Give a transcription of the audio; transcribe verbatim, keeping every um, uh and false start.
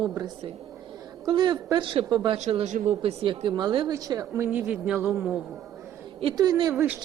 Обриси. Коли я вперше побачила живопис Якима Левича, мені відняло мову. І той найвищий.